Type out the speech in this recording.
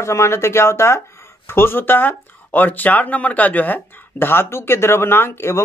सामान्यतः क्या होता है? ठोस होता है। और 4 नंबर का जो है धातु के द्रव्यनांक एवं